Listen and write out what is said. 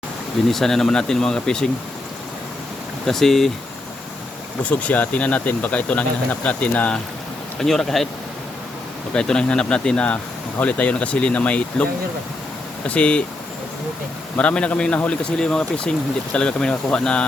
Linisan na naman natin, mga kapising. Kasi busog siya. Tingnan natin, baka ito nang hinahanap natin na kanyora kahit. Baka ito nang hinahanap natin na makahuli tayo ng kasili na may itlog. Kasi marami na kaming nahuli kasili, mga kapising. Hindi pa talaga kami nakakuha na.